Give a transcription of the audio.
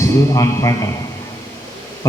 Anne Franklin.